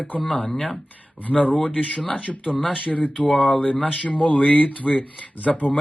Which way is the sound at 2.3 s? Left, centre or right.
Centre.